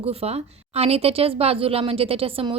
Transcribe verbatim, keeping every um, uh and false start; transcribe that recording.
गुफा आणि त्याच्याच बाजूला म्हणजे त्याच्यासमोर.